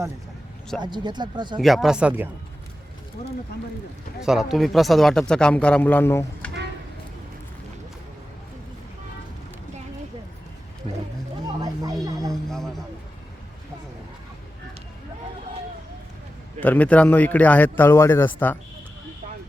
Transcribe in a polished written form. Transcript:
आजी घेतला का प्रसाद? घ्या प्रसाद घ्या. पोरांनो थांबा रे इथं. चला, तुम्ही प्रसाद वाटपचं काम करा मुलांनो. तर मित्रांनो, इकडे आहे तळवाडे रस्ता.